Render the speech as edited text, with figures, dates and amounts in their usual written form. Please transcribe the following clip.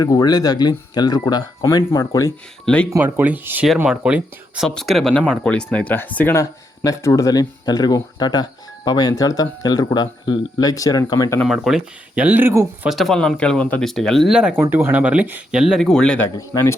ಎಲ್ರಿಗೂ ಒಳ್ಳೇದಾಗಲಿ. ಎಲ್ಲರೂ ಕೂಡ ಕಮೆಂಟ್ ಮಾಡ್ಕೊಳ್ಳಿ, ಲೈಕ್ ಮಾಡ್ಕೊಳ್ಳಿ, ಶೇರ್ ಮಾಡ್ಕೊಳ್ಳಿ, ಸಬ್ಸ್ಕ್ರೈಬನ್ನು ಮಾಡ್ಕೊಳ್ಳಿ ಸ್ನೇಹಿತರೆ. ಸಿಗೋಣ ನೆಕ್ಸ್ಟ್ ವಿಡಿಯೋದಲ್ಲಿ. ಎಲ್ರಿಗೂ ಟಾಟಾ ಬಾಬಾಯ್ ಅಂತ ಹೇಳ್ತಾ, ಎಲ್ಲರೂ ಕೂಡ like, share and ಕಮೆಂಟನ್ನು ಮಾಡ್ಕೊಳ್ಳಿ. ಎಲ್ರಿಗೂ first of all ನಾನು ಕೇಳುವಂಥದ್ದು ಇಷ್ಟೇ, ಎಲ್ಲರ ಅಕೌಂಟಿಗೂ ಹಣ ಬರಲಿ, ಎಲ್ಲರಿಗೂ ಒಳ್ಳೇದಾಗಲಿ. ನಾನು.